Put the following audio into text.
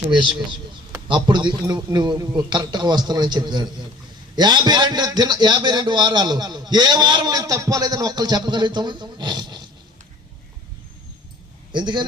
వేసుకో, అప్పుడు నువ్వు కరెక్ట్గా వస్తున్నావని చెప్తాడు. 52 వారాలు ఏ వారం నేను తప్పలేదని ఒక్కరు చెప్పగలుగుతాము? ఎందుకని?